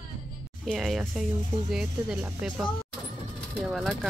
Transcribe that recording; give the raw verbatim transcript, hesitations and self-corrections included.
Y allá se hay un juguete de la Peppa. Ya va la